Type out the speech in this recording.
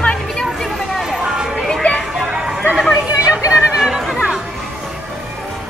前に見てほしいことがある。見て、ちょっとこれニューヨークならではのだ。